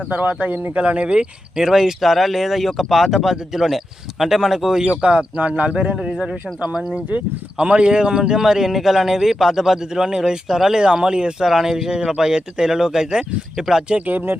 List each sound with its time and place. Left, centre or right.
0.1 s speech: right
0.8 s speech: right; by 4.9 s centre
4.9 s speech: right; by 6.8 s centre
7.6 s speech: right; by 9.1 s centre
9.1 s speech: centre
11.4 s speech: centre
14.1 s speech: right